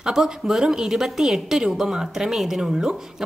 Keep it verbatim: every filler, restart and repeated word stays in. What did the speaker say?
അപ്പോൾ വെറും ഇരുപത്തിയെട്ട് രൂപ മാത്രമേ ഇതിനുള്ളൂ.